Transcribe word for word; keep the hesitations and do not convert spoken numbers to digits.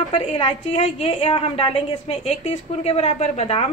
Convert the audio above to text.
पर इलायची है, ये हम डालेंगे इसमें एक टीस्पून के बराबर। बादाम।